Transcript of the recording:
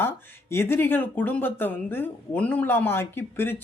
எதிரிகள் குடும்பத்தை வந்து ஒன்றும் இல்லாமல் ஆக்கி பிரித்து.